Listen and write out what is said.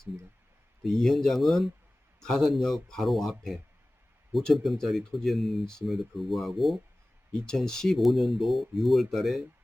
이 현장은 가산역 바로 앞에 5,000평짜리 토지였음에도 불구하고 2015년도 6월 달에